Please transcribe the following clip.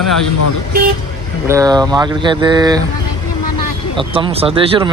ఆగినాడు. ఇప్పుడు మార్కెట్కి అయితే మొత్తం సర్దేశారు.